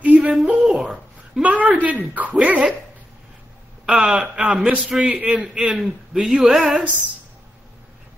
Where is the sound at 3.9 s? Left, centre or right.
Centre.